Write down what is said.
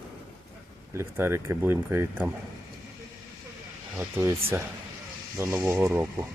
Ліхтарики блимкають там. Готуються до Нового року.